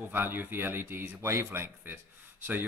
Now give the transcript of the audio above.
Value of the LED's wavelength is. So